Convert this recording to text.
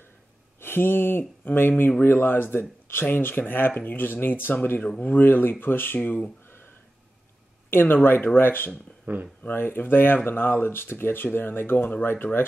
He made me realize that change can happen. You just need somebody to really push you in the right direction, right? If they have the knowledge to get you there and they go in the right direction.